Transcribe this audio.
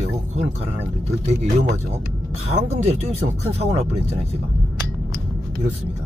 그건 갈아놨는데 되게 위험하죠. 방금 전에 좀 있으면 큰 사고 날 뻔했잖아요, 제가. 이렇습니다.